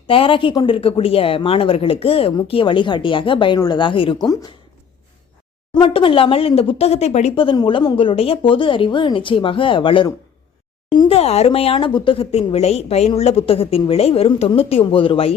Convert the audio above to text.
தயாராகி கொண்டிருக்கக்கூடிய மாணவர்களுக்கு முக்கிய வழிகாட்டியாக பயனுள்ளதாக இருக்கும். மட்டுமல்லாமல் இந்த புத்தகத்தை படிப்பதன் மூலம் உங்களுடைய பொது அறிவு நிச்சயமாக வளரும். இந்த அருமையான புத்தகத்தின் விலை, பயனுள்ள புத்தகத்தின் விலை வெறும் 99 ரூபாய்.